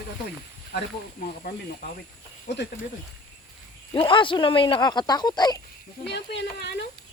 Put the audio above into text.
Ito, Ari po mga kaparmbin, no, kawit. Utoy, tabi utoy. Yung aso na may nakakatakot ay. Hindi po yan ang ano?